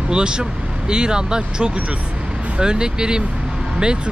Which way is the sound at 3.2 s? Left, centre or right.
Right.